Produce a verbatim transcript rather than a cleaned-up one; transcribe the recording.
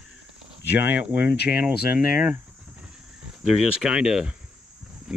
Giant wound channels in there. They're just kind of